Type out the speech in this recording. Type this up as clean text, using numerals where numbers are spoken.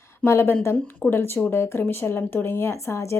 മലബന്ധം, കുടൽച്ചൂട്, കൃമിശല്യം തുടങ്ങിയ സാഹചര്യങ്ങളിൽ.